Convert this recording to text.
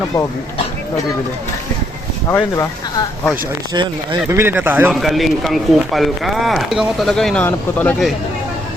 Ng pogi. Ikaw bibili. Ako yun, di ba? Oo. Oh, siya yun. Ayun. Bibili na tayo. Magaling kang kupal ka. Ikaw ko talaga, hinahanap ko talaga eh.